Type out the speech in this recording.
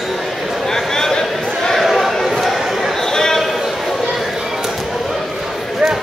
Back up. All the way up.